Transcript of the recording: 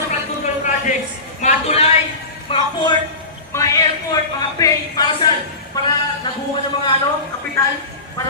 Flood control projects, mga tulay, mga port, mga airport, mga bay, para saan? Para laguan ng mga ano, kapital, para